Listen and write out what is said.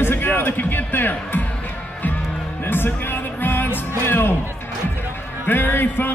Is a guy that can get there. This is a guy that rides well. Very fun.